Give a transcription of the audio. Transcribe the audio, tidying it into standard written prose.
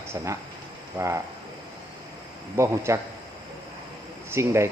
กษณะว่าบ่ฮู้จักสิ่งใด